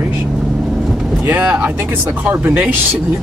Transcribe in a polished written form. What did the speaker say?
Yeah, I think it's the carbonation, you